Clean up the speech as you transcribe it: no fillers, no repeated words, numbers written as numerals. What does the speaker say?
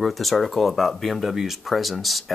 Wrote this article about BMW's presence